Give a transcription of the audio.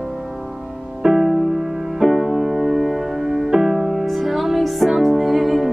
Tell me something.